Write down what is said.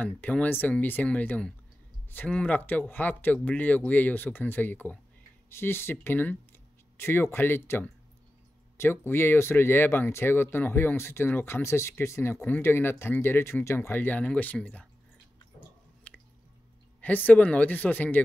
병원성 미생물 등 생물학적, 화학적, 물리적 위해 요소 분석이고, CCP는 주요 관리점, 즉 위해 요소를 예방, 제거 또는 허용 수준으로 감소시킬 수 있는 공정이나 단계를 중점 관리하는 것입니다. HACCP은 어디서 생기고